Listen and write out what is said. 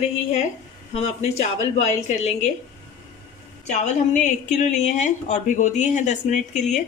रही है, हम अपने चावल बॉईल कर लेंगे। चावल हमने 1 किलो लिए हैं और भिगो दिए हैं 10 मिनट के लिए।